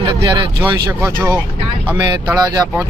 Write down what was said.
અત્યારે જોઈ શકો છો, અમે તળાજા પહોંચ.